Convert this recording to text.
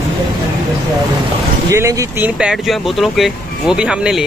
ये लें जी 3 पैड जो हैं बोतलों के, वो भी हमने ले।